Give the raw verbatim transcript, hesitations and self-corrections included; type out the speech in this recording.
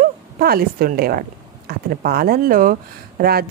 పాలిస్తుండేవాడు. అతని పాలనలో రాజ్య